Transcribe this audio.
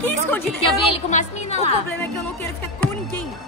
Que escondido? Que eu vi ele com umas minas lá. O problema é que eu não quero ficar com ninguém.